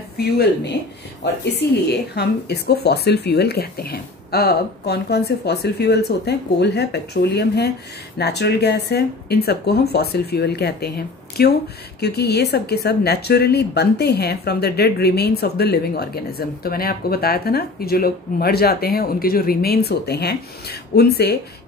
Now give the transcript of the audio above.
Fuel में, और इसीलिए हम इसको फॉसिल फ्यूल कहते हैं। अब कौन कौन से फॉसिल फ्यूल्स होते हैं? कोल है, पेट्रोलियम है, नेचुरल गैस है, इन सबको हम फॉसिल फ्यूल कहते हैं। क्यों? क्योंकि ये सब के सब नेचुरली बनते हैं from the dead remains of the living organism. तो मैंने आपको बताया था ना कि जो लोग मर जाते हैं उनके जो रिमेन्स होते हैं उनसे।